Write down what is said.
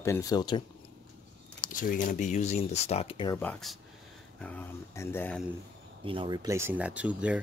Filter. So you're going to be using the stock airbox, and then, you know, replacing that tube there.